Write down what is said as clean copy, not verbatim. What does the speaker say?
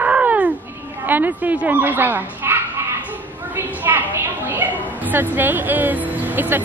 Anastasia and Drizella. Cat hat. We're a big cat family. So today is expected.